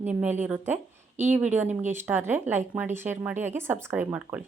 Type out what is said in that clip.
ನಿಮ್ಮ ಮೇಲಿರುತ್ತೆ. ಈ ವಿಡಿಯೋ ನಿಮಗೆ ಇಷ್ಟ ಆದರೆ ಲೈಕ್ ಮಾಡಿ, ಶೇರ್ ಮಾಡಿ, ಹಾಗೆ ಸಬ್ಸ್ಕ್ರೈಬ್ ಮಾಡ್ಕೊಳ್ಳಿ.